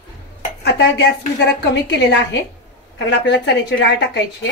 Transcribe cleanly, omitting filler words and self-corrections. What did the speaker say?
आता गॅस मी जरा कमी केलेला आहे, कारण आपल्याला चण्याची डाळ टाकायची आहे.